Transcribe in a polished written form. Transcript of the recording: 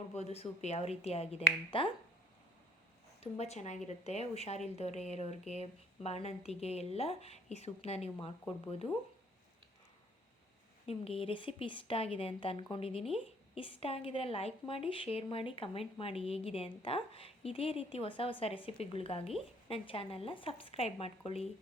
ನೋಡ್ಬೋದು ಸೂಪ್ ಯಾವ ರೀತಿ ಆಗಿದೆ ಅಂತ. ತುಂಬ ಚೆನ್ನಾಗಿರುತ್ತೆ. ಹುಷಾರಿಲ್ದೋರೆ ಇರೋರಿಗೆ, ಬಾಣಂತಿಗೆ ಎಲ್ಲ ಈ ಸೂಪ್ನ ನೀವು ಮಾಡಿಕೊಡ್ಬೋದು. ನಿಮಗೆ ಈ ರೆಸಿಪಿ ಇಷ್ಟ ಆಗಿದೆ ಅಂತ ಅಂದ್ಕೊಂಡಿದ್ದೀನಿ. ಇಷ್ಟ ಆಗಿದರೆ ಲೈಕ್ ಮಾಡಿ, ಶೇರ್ ಮಾಡಿ, ಕಮೆಂಟ್ ಮಾಡಿ ಹೇಗಿದೆ ಅಂತ. ಇದೇ ರೀತಿ ಹೊಸ ಹೊಸ ರೆಸಿಪಿಗಳಿಗಾಗಿ ನನ್ನ ಚಾನಲ್ನ ಸಬ್ಸ್ಕ್ರೈಬ್ ಮಾಡ್ಕೊಳ್ಳಿ.